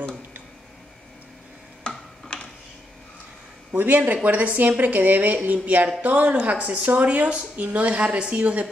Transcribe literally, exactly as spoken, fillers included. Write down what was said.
Muy bien, recuerde siempre que debe limpiar todos los accesorios y no dejar residuos de